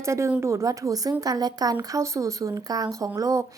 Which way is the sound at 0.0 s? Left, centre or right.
Right.